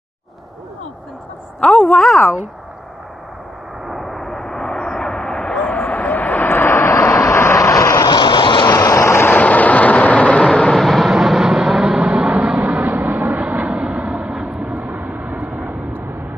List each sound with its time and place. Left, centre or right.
1.8 s a woman's voice: centre
3.8 s vehicle: centre
5.7 s vehicle: left
7.5 s vehicle: left
8.7 s vehicle: left
9.3 s vehicle: left
10.7 s vehicle: centre
12.0 s a sound: right
13.0 s vehicle: right